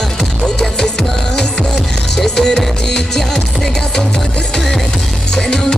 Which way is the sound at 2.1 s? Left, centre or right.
Centre.